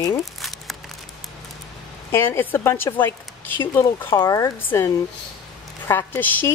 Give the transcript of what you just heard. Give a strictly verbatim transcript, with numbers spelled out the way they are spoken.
And it's a bunch of like cute little cards and practice sheets.